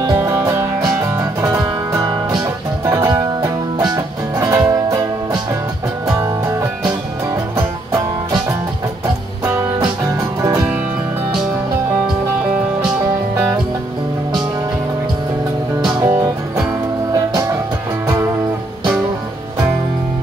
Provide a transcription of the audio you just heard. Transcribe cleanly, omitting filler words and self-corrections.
(no speech)